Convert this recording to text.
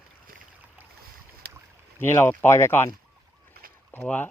นี่เราปล่อยไปก่อน เพราะว่า